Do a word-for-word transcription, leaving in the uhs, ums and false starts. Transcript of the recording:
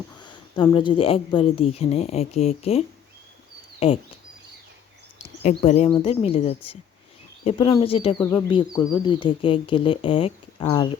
তো আমরা যদি একবারে দিই এখানে একে একে এক, একবারে আমাদের মিলে যাচ্ছে। এরপর আমরা যেটা করব, বিয়োগ করব। দুই থেকে এক গেলে এক, আর।